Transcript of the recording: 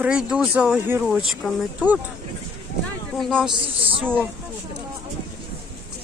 Прийду за огірочками. Тут у нас все.